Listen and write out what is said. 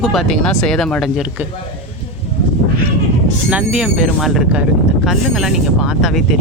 பார்த்தீங்கன்னா சேதம் அடைஞ்சிருக்கு. நந்தியம் பெருமாள் இருக்கார். இந்த கல்லுங்கெல்லாம் நீங்கள் பார்த்தாவே தெரியும்.